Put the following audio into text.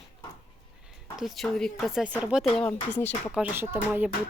Тут чоловік в процесі роботи, я вам пізніше покажу, що там має бути.